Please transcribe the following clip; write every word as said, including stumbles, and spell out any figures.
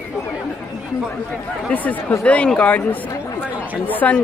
This is Pavilion Gardens on Sunday.